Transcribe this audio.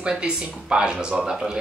55 páginas, ó, dá pra ler.